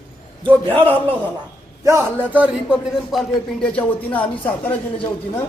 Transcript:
जो भ्याड हल्ला झाला, त्या हल्ल्याचा Republican party of इंडियाच्या वतीनं आम्ही सातारा जिल्ह्याच्या वतीनं.